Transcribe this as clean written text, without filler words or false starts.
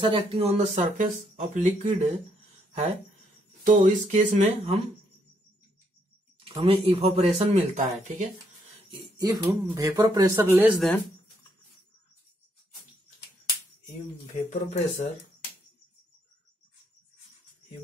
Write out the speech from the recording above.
Acting on the surface of liquid है तो इस केस में हमें इवेपोरेशन मिलता है, ठीक है। If vapour pressure less than, if vapour pressure।